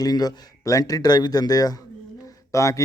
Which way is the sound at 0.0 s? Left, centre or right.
Left.